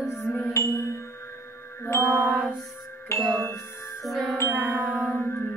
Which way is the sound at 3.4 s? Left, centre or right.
Left.